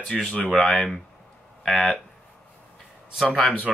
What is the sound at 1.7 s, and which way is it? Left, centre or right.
Speech, left.